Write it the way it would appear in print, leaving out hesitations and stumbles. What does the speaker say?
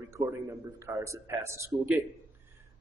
Recording number of cars that pass the school gate.